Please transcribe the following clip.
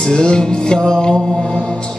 Thought.